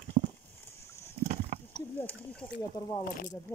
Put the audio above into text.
Ух ты, блядь, смотри, сколько я оторвала, блядь, одно.